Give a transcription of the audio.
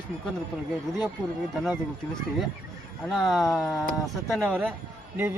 ಮುಖಂಡರಿಗೆ ಹೃದಯಪೂರ್ವಕ ಧನ್ಯವಾದಗಳು ತಿಳಿಸ್ತೀವಿ. ಅಣ್ಣ ಸತ್ಯಣ್ಣವರೇ, ನೀವು.